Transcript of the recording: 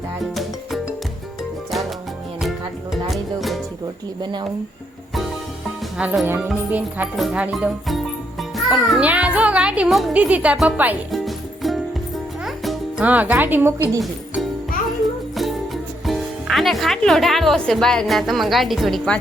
ઢાળી દઉં. તો ચાલો, હું એને ખાટલો ઢાળી દઉં, પછી રોટલી બનાવું. હાલો યામિની બેન, ખાટલો ઢાળી દઉં. પણ ન્યા જો ગાડી મૂકી દીધી તાર પપ્પાએ. હા, ગાડી મૂકી દીધી. આને ખાટલો ઢાળવો છે બહાર. ના, તમે ગાડી થોડીક.